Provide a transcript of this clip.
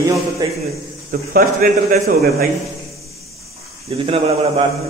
हो सकता है इसमें। तो फर्स्ट रेंटर कैसे हो गए भाई, जब इतना बड़ा बड़ा बाल है?